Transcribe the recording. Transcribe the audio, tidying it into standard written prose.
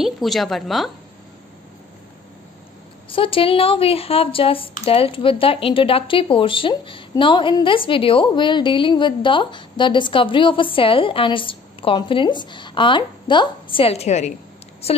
Pooja Verma. So till now we have just dealt with the introductory portion. Now in this video we will dealing with the discovery of a cell and its components and the cell theory. So